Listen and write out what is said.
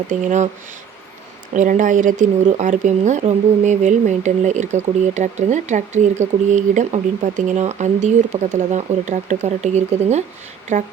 பார்த்தீங்கன்னா 2100 ஆர்பிஎம்ங்க. ரொம்பவுமே வெல் மெயின்டைனில் இருக்கக்கூடிய டிராக்டருங்க. டிராக்டர் இருக்கக்கூடிய இடம் அப்படின்னு பார்த்தீங்கன்னா அந்தியூர் பக்கத்தில் தான் ஒரு டிராக்டர் கரெக்டாக இருக்குதுங்க. டிராக்டர்.